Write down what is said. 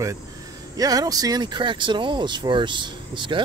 But yeah, I don't see any cracks at all as far as the sky.